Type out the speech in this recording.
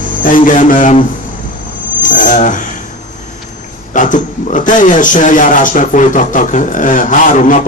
Engem tehát a teljes eljárást lefolytattak 3 nap.